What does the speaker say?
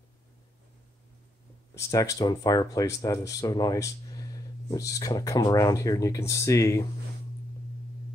Stackstone fireplace, that is so nice. Let's just kind of come around here and you can see.